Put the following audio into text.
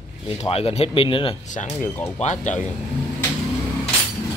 Điện thoại gần hết pin nữa này, sáng giờ gọi quá trời.